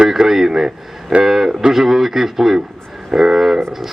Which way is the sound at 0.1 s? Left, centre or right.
Centre.